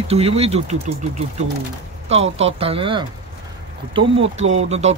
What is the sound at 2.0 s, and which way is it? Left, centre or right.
Speech, centre.